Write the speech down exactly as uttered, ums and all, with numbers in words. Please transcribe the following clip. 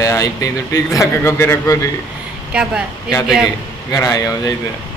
इतने तो ठीक ठाक का मेरा को नहीं। क्या था? क्या था कि घर आया हो जाए।